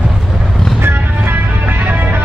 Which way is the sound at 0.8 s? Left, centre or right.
Right.